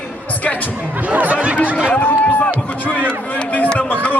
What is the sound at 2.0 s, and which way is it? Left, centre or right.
Run, left.